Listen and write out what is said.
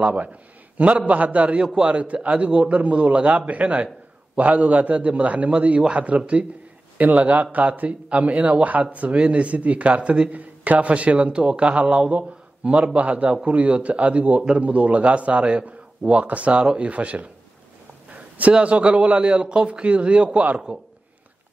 Halaabaya. Marba haddaa riyo ku aragtay adigoo dhar madow lagaa bixinayo, waxaad ogaataa dee madaxnimadii iyo waxaad rabtay in lagaa qaatay, ama inaa waxaad samaynaysid iyo kaartadii kaa fashilanto oo kaa halaawdo. Marba haddaa ku riyooto adigoo dhar madow lagaa saarayo, waa khasaaro iyo fashil. Sidaasoo kale walaalayaal, qofkii riyo ku arko.